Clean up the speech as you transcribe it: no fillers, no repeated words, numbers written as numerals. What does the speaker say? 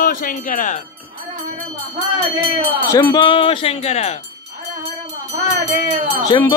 Shankara Shambho Shankara Shambho.